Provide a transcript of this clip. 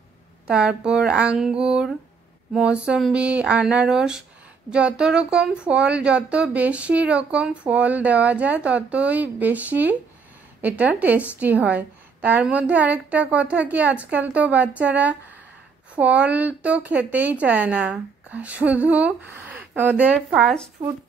তারপর আঙ্গুর, মৌসম্বি, আনারস, যত রকম ফল, যত বেশি রকম ফল দেওয়া যায় ততই বেশি এটা টেস্টি হয়। তার মধ্যে আরেকটা কথা কি, আজকাল তো বাচ্চারা ফল তো খেতেই চায় না, শুধু ওদের ফাস্ট ফুড।